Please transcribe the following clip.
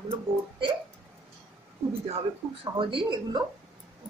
এগুলো গড়তে সুবিধা হবে, খুব সহজেই এগুলো।